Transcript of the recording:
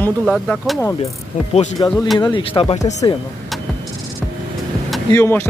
Do lado da Colômbia, um posto de gasolina ali que está abastecendo. E eu mostro.